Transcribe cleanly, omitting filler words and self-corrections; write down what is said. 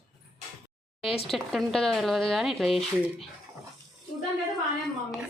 Taste ఎట్లుంటుందో తెలియదు కానీ ఇట్లా చేసింది. చూడ్డానికి అయితే బాగానే ఉంది మమ్మీ.